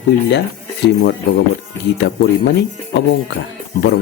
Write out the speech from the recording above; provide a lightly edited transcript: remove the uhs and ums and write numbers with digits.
Puila Srimad Bhagavad Gita porimani obo wngkha borom.